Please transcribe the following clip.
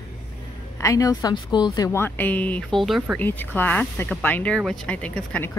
I know some schools, they want a folder for each class, like a binder, which I think is kind of